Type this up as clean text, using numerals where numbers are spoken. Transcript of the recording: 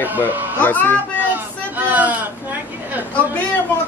But let's see. Can I get a beer?